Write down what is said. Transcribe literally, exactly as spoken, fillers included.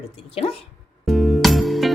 എടുത്തിരിക്കണേ.